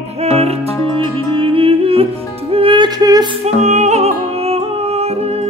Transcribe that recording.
Per ti, che fare.